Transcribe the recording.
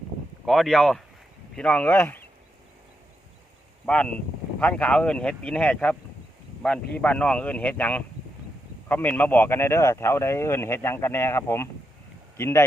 กอเดียว พี่น้องเอ้ย บ้านพันขาวเอิ้นเห็ดตีนแหดครับ บ้านพี่บ้านน้องเอิ้นเห็ดหยัง คอมเมนต์มาบอกกันแหน่เด้อแถวใดเอิ้นเห็ดหยังกันแน่ครับผม กินได้